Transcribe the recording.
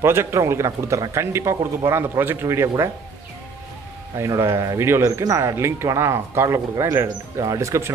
Projector உங்களுக்கு நான் கொடுத்துட்றேன், கண்டிப்பாக கொடுக்க போகிறேன். அந்த ப்ரொஜெக்டர் வீடியோ கூட என்னோடய வீடியோவில் இருக்குது. நான் லிங்க் வேணால் கார்டில் கொடுக்குறேன், இல்லை டிஸ்கிரிப்ஷன்.